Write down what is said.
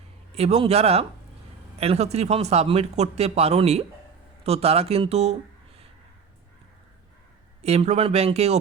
এবং যারা annexure 3 form submit করতে পারোনি, তো তারা কিন্তু এমপ্লয়মেন্ট ব্যাংকে।